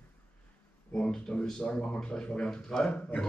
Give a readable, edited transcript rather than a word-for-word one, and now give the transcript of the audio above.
Und dann würde ich sagen, machen wir gleich Variante 3. Ja.